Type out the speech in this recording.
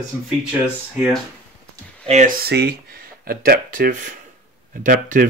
There's some features here. ASC, adaptive.